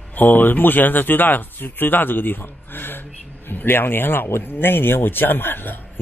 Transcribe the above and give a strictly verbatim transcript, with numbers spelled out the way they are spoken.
哦，目前在最大最最大这个地方，两年了。我那一年我加满了。